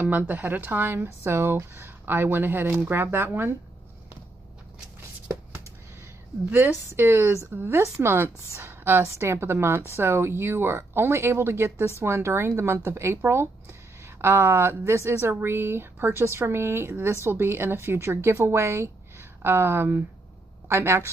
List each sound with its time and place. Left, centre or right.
0.0 s speech: right
6.5 s a woman's voice: right